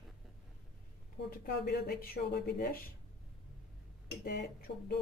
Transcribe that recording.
Portakal biraz ekşi olabilir. Bir de çok.